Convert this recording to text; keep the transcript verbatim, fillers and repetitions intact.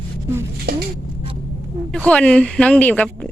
ทุกคนน้องดีมกับ